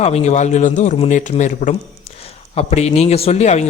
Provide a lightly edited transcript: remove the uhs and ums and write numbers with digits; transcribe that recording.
அவங்க வாழ்வில் வந்து ஒரு முன்னேற்றம் ஏற்படும். அப்படி நீங்கள் சொல்லி அவங்க